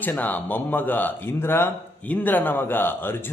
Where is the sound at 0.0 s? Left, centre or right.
Left.